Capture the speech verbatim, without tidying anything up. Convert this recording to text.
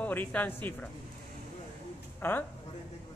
Ahorita en cifra. ¿Ah?